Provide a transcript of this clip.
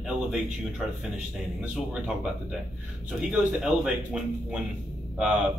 Elevate you and try to finish standing. This is what we're going to talk about today. So he goes to elevate when.